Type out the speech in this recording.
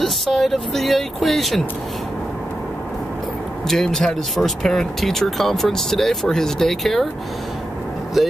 Side of the equation. James had his first parent-teacher conference today for his daycare. They